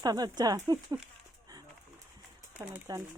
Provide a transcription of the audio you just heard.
ท่านอาจารย์ ท่านอาจารย์